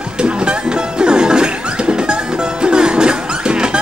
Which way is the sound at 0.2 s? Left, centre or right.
Right.